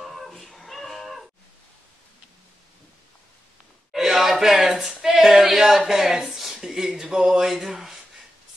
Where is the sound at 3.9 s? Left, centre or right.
Centre.